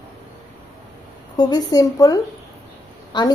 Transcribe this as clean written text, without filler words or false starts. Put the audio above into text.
খুবই সিম্পল। আমি।